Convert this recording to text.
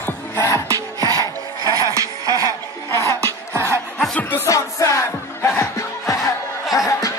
हाँसउठ्दो संसार।